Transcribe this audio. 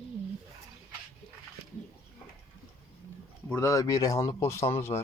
Burada da bir reyhanlı postamız var.